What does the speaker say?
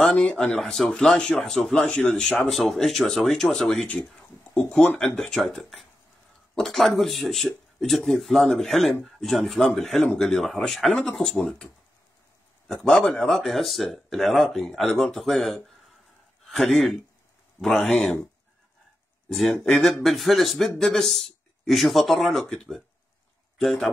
أنا راح أسوي فلان شيء، راح أسوي فلان شيء للشعب، أسوي هيك واسوي هيك واسوي هيك، وكون عند حكايتك. وتطلع تقول اجتني فلانه بالحلم، اجاني فلان بالحلم وقال لي راح ارشح. على من تنصبون أنتم؟ لك بابا العراقي هسه، العراقي على قولة أخويا خليل إبراهيم، زين، إذا بالفلس بالدبس يشوفه طره لو كتبه. جاي.